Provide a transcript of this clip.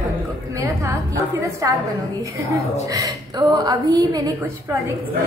मेरा था कि सीधा स्टार बनूंगी। तो अभी मैंने कुछ प्रोजेक्ट्स।